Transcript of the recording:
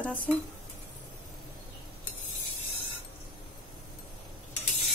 तरह से।